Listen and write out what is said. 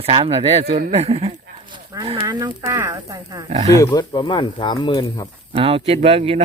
สามแล้วเด้ศูนย์ มันน้องต้าว่าสั่นค่ะ ซื้อเบิดประมาณ30,000ครับ เอาคิดเบิ้งพี่